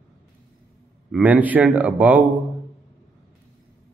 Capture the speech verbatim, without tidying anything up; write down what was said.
mentioned above.